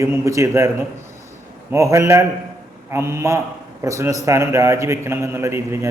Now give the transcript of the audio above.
മുമ്പ് ചെയ്തായിരുന്നു. മോഹൻലാൽ അമ്മ പ്രസിഡന്റ് സ്ഥാനം രാജിവെക്കണം എന്നുള്ള രീതിയിൽ ഞാൻ.